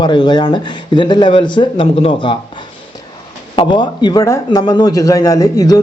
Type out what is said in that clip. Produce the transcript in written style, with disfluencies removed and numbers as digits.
പറയുകയാണ്. ഇതിന്റെ ലെവൽസ് നമുക്ക് നോക്കാം. അപ്പോൾ ഇവിടെ നമ്മൾ നോക്കിക്കഴിഞ്ഞാൽ ഇതൊരു